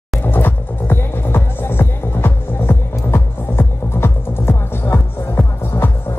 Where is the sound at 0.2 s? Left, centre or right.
Left.